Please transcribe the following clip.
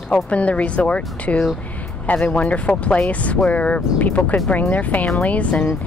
Opened the resort to have a wonderful place where people could bring their families and